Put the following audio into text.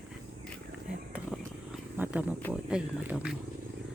Ito, madamo po. Ay, madamo.